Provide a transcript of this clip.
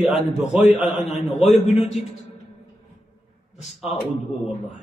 Eine Reue benötigt? Das A und O, Wallahi.